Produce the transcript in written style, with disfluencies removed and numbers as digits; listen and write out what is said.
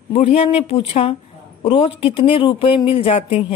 बुढ़िया ने पूछा, रोज कितने रुपए मिल जाते हैं?